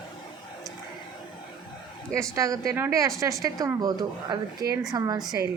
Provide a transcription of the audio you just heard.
ಎಷ್ಟಾಗುತ್ತೆ ನೋಡಿ ಅಷ್ಟಷ್ಟೇ ತುಂಬೋದು, ಅದಕ್ಕೇನು ಸಮಸ್ಯೆ ಇಲ್ಲ.